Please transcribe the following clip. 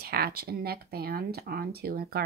Attach a neckband onto a